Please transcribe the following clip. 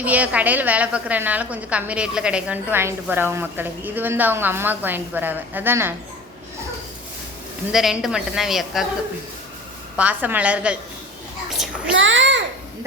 கடையில் வேலை பார்க்குறனால கொஞ்சம் கம்மி ரேட்டில் கிடைக்கும்ன்ட்டு வாங்கிட்டு போகிறாங்க மக்களே. இது வந்து அவங்க அம்மாவுக்கு வாங்கிட்டு போகிறாங்க. அதானே? இந்த ரெண்டு மட்டும்தான் அக்காவுக்கு பாசமலர்கள். இந்த.